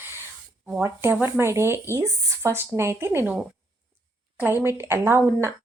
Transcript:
Whatever my day is, first అయితే నేను climate ఎలా ఉన్నా.